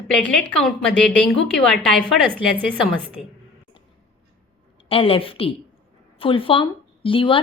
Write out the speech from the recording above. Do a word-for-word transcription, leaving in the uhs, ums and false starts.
Platelet काउंटमध्ये dengue किंवा typhoid असल्याचे समजते. L F T full form liver.